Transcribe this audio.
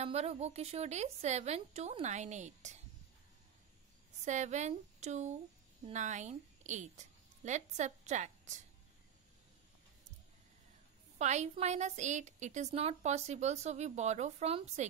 Number of book issued is 7298. 7298. Let's subtract. 5 minus 8, it is not possible, so we borrow from 6.